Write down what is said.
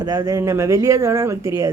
அதாவது நம்ம வெளியே போனால் நமக்கு தெரியாது.